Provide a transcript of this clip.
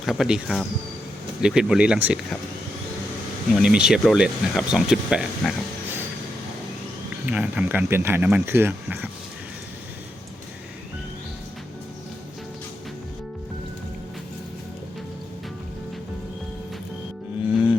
ครับสวัสดีครับ Liqui Moly รังสิตครับ วันนี้มีเชฟโรเลตนะครับ 2.8 นะครับ ทำการเปลี่ยนถ่ายน้ำมันเครื่องนะครับ